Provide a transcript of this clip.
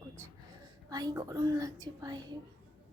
করছে। ভাই গরম লাগছে পায়ে।